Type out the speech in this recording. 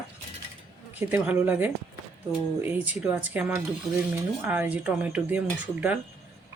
খেতে ভালো লাগে। তো এই ছিল আজকে আমার দুপুরের মেনু। আর এই যে টমেটো দিয়ে মুসুর ডাল।